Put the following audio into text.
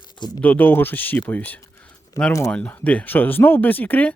Тут довго щось щіпаюсь. Нормально. Де? Що, знов без ікри?